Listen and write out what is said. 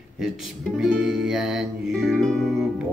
It's me and you,